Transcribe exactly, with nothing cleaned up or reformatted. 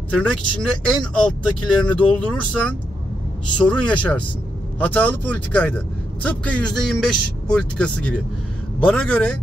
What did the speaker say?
Tırnak içinde en alttakilerini doldurursan sorun yaşarsın. Hatalı politikaydı. Tıpkı yüzde yirmi beş politikası gibi. Bana göre.